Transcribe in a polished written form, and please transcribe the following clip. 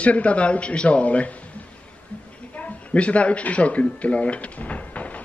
Se mitä tää yksi iso oli? Missä tää yksi iso kynttilä oli?